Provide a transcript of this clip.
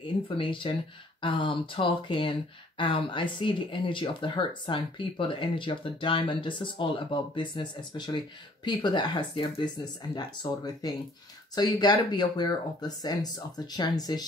Information, talking. I see the energy of the earth sign people, the energy of the diamond. This is all about business, especially people that has their business and that sort of a thing. So you got to be aware of the sense of the transition.